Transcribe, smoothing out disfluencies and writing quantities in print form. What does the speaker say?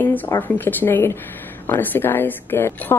Things are from KitchenAid. Honestly, guys, get